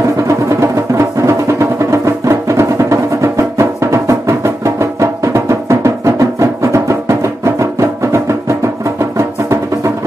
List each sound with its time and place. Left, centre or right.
0.3 s music: right